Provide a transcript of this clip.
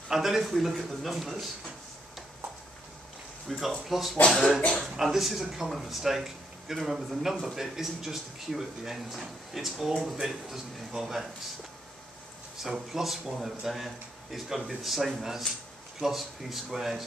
And then if we look at the numbers, we've got a plus 1 there, and this is a common mistake. You've got to remember the number bit isn't just the q at the end, it's all the bit that doesn't involve x. So plus 1 over there is got to be the same as plus p squared.